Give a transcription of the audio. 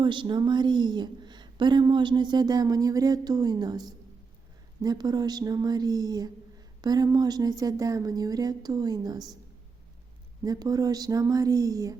Непорочна Маріє, переможниця демонів, рятуй нас. Непорочна Маріє, переможниця демонів, рятуй нас. Непорочна Маріє.